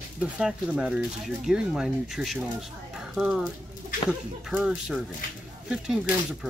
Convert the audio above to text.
The fact of the matter is you're giving my nutritionals per cookie, per serving, 15 grams of protein.